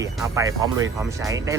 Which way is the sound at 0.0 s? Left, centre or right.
Centre.